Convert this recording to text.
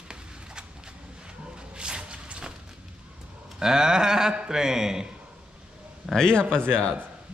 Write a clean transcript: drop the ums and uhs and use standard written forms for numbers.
Ah, trem. Aí, rapaziada.